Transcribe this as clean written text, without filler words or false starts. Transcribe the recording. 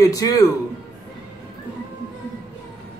You too.